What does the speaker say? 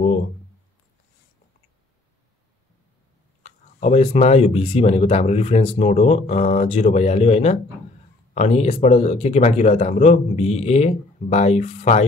हो। अब यसमा यो भिसी भनेको त हाम्रो रिफरेन्स नोड हो, 0 भइहाल्यो हैन। अनि यसबाट के के बाँकी रह्यो त हाम्रो भिए बाई 5।